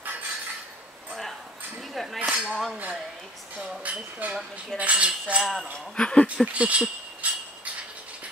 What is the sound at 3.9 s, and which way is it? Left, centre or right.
Cutlery, right.